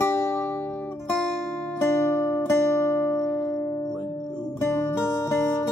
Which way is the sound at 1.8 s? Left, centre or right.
Left.